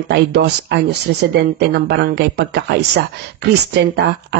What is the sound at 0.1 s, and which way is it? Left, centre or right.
A woman's voice, right.